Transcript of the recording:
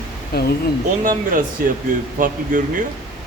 Ha, uzun. Ondan biraz şey yapıyor, farklı görünüyor.